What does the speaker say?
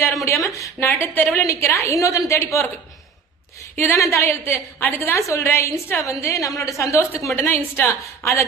முடியாம நடுத்தெருவில் நிக்கிறான், இன்னொருத்தன் தேடி போறதுக்கு. இதுதான் நான் தலையெழுத்து. அதுக்கு தான் சொல்றேன், இன்ஸ்டா வந்து நம்மளோட சந்தோஷத்துக்கு மட்டும்தான் இன்ஸ்டா. அதை.